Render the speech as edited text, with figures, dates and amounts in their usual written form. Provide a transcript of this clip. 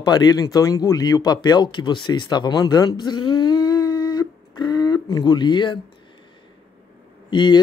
Aparelho então engolia o papel que você estava mandando, engolia, e